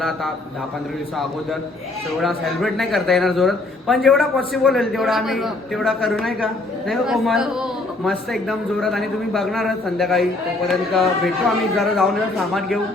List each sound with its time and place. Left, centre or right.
2.2 s a man's voice: centre